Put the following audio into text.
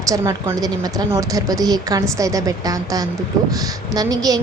Capture ಮಾಡ್ಕೊಂಡಿದ್ದೆ ನಿಮ್ಮ ಹತ್ರ. ನೋಡ್ತಾ ಇರ್ಬೋದು ಹೇಗೆ ಕಾಣಿಸ್ತಾ ಇದೆ ಬೆಟ್ಟ ಅಂತ ಅಂದ್ಬಿಟ್ಟು. ನನಗೆ.